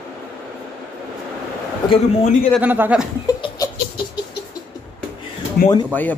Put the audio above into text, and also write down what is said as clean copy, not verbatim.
क्योंकि मोहनी के इतना ताकत मोहनी भाई।